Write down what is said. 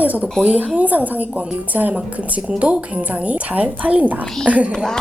에서도 거의 항상 상위권 유지할 만큼 지금도 굉장히 잘 팔린다.